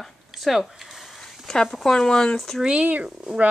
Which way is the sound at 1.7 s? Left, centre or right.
Centre.